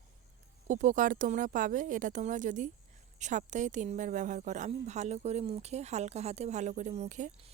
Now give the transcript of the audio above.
উপকার তোমরা পাবে এটা তোমরা যদি সপ্তাহে 3 বার ব্যবহার করো। আমি ভালো করে মুখে, হালকা হাতে ভালো করে মুখে।